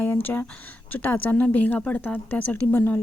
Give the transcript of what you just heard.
पायांच्या टाचांना भेगा पडतात त्यासाठी बनवले.